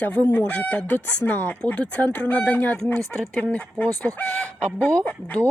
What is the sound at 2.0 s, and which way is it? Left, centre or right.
Speech, left.